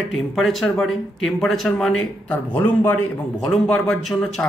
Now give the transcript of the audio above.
Temperature বাড়ে, temperature মানে তার ভলিউম বাড়ে এবং ভলিউম বাড়বার জন্য চাপ।